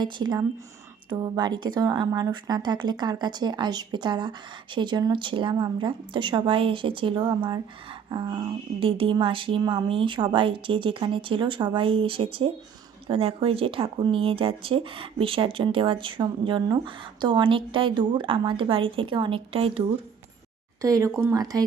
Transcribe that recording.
ছিলাম। তো বাড়িতে তো মানুষ না থাকলে কার কাছে আসবে তারা, সেজন্য ছিলাম আমরা। তো সবাই এসেছিলো, আমার দিদি, মাসি, মামি সবাই যে যেখানে ছিল সবাই এসেছে। তো দেখো এই যে ঠাকুর নিয়ে যাচ্ছে বিসর্জন দেওয়ার জন্য। তো অনেকটাই দূর, আমাদের বাড়ি থেকে অনেকটাই দূর। তো এরকম মাথায়।